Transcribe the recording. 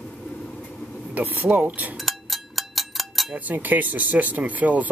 The float, that's in case the system fills